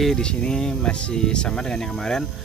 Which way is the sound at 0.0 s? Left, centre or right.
Centre.